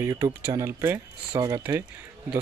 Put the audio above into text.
YouTube channel पे स्वागत है।